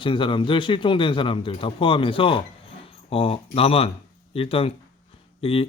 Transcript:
사람들, 실종된 사람들 다 포함해서 남한 일단 여기.